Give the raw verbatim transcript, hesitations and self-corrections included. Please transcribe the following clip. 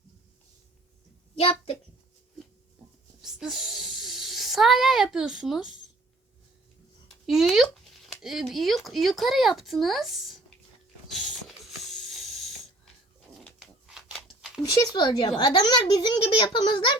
Yaptık. Sağa yapıyorsunuz. Yuk, yuk, yukarı yaptınız. Bir şey soracağım. Ya. Adamlar bizim gibi yapamazlar.